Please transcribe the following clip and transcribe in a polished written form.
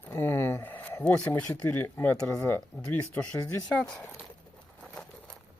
8,4 метра за 260.